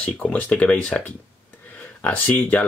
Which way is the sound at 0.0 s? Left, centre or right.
Centre.